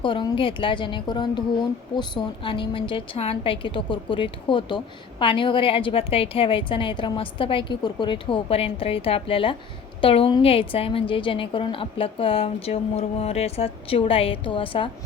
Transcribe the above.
करून घेतला, जेणेकरून धुवून पुसून आणि म्हणजे छानपैकी तो कुरकुरीत होतो. पाणी वगैरे अजिबात काही ठेवायचं नाही, तर मस्तपैकी कुरकुरीत होईपर्यंत इथं आपल्याला तळून घ्यायचा आहे, म्हणजे जेणेकरून आपला जो मुरमुऱ्याचा चिवडा आहे तो असा.